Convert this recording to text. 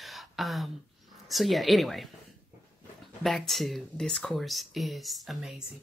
So yeah, anyway, back to this course is amazing.